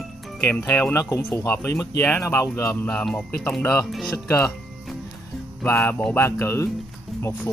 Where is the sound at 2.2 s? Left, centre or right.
Left.